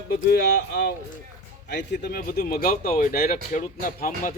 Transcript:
બધું આ અહીંથી તમે બધું મગાવતા હોય ડાયરેક્ટ ખેડૂતના ફાર્મમાંથી.